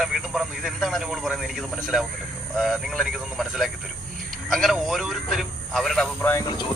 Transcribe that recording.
വീണ്ടും പറഞ്ഞു, ഇതെന്താണ് അനുമോൾ പറയുന്നത്, എനിക്കിത് മനസ്സിലാവുന്നില്ലല്ലോ, നിങ്ങൾ എനിക്കിതൊന്ന് മനസ്സിലാക്കി തരും. അങ്ങനെ ഓരോരുത്തരും അവരുടെ അഭിപ്രായങ്ങൾ.